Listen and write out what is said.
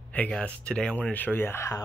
Hey guys, today I wanted to show you how